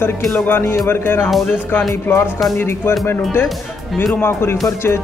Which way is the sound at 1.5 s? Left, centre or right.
Left.